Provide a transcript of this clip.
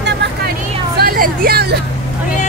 Una mascarilla. Solo el diablo.